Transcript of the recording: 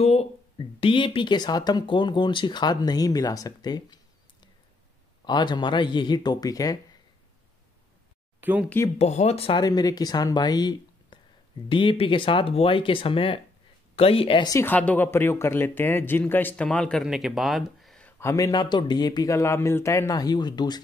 तो डीएपी के साथ हम कौन कौन सी खाद नहीं मिला सकते, आज हमारा यही टॉपिक है। क्योंकि बहुत सारे मेरे किसान भाई डीएपी के साथ बुआई के समय कई ऐसी खादों का प्रयोग कर लेते हैं जिनका इस्तेमाल करने के बाद हमें ना तो डीएपी का लाभ मिलता है ना ही उस दूसरी।